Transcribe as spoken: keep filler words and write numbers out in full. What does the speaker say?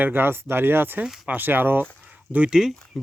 গাছ দাঁড়িয়ে আছে, পাশে আরও দুইটি।